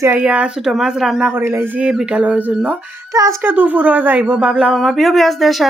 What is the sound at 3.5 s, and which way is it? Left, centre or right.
Speech, right.